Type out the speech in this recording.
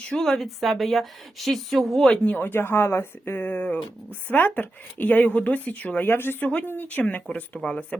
Чула від себе, я ще сьогодні одягала светр, і я його досі чула. Я вже сьогодні нічим не користувалася.